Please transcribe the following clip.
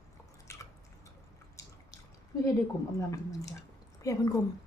คือเฮ็ดได้ขมอำลำที่มันจ้ะ เพียเพิ่นขม